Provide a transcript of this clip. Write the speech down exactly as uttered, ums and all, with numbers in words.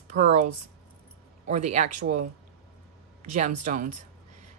pearls, or the actual gemstones.